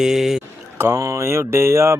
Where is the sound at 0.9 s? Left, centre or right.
Right.